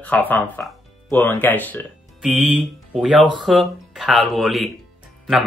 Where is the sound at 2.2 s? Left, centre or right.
Centre.